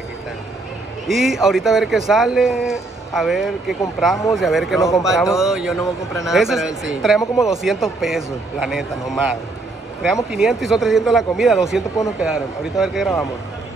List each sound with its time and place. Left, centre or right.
1.0 s speech: centre
10.3 s speech: centre